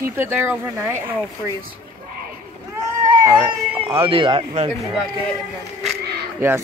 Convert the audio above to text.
Keep it there overnight and it'll freeze. Alright, I'll do that. In the bucket and then. Yeah.